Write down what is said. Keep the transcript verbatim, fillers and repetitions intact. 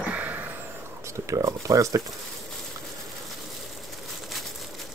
Let's take it out of the plastic.